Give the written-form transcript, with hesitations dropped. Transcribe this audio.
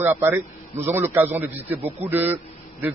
À Paris, nous aurons l'occasion de visiter beaucoup de